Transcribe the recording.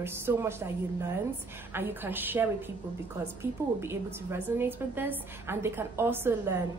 There's so much that you learned and you can share with people, because people will be able to resonate with this and they can also learn.